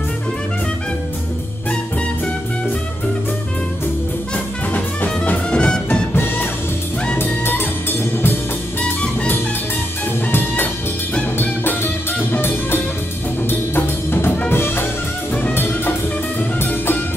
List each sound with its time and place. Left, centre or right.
4.7 s music: left
5.5 s music: centre
6.1 s music: left
10.2 s music: left